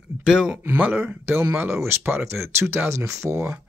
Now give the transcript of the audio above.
Bill Mueller. Bill Mueller was part of the 2004